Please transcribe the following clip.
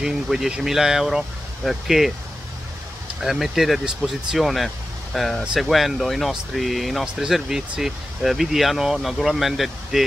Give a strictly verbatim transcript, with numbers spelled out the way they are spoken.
cinque diecimila euro eh, che eh, mettete a disposizione eh, seguendo i nostri, i nostri servizi, eh, vi diano naturalmente dei